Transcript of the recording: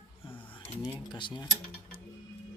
Nah, ini bekasnya.